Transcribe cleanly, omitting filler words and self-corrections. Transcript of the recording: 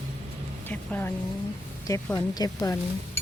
เจ๊ฝน เจ๊ฝน เจ๊ฝน